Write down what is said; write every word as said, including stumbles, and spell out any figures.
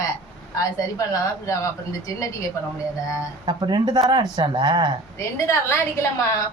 அது சரி பண்ணலாம் தான் சொல்றாங்க. அப்புறம் இந்த சின்ன டிவியை பண்ண முடியாதா? அப்ப ரெண்டு தாரம் அடிச்சானா? ரெண்டு தாரெல்லாம் அடிக்கலம்மா.